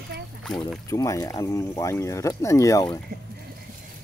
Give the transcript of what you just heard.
Ngồi được chúng mày ăn của anh rất là nhiều này.